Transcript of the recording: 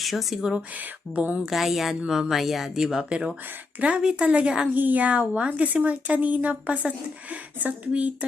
Siguro bongga yan mamaya, di ba? Pero grabe talaga ang hiyawan kasi kanina pa sa Twitter.